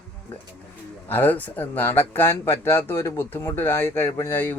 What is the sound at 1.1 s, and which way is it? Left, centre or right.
Speech, left.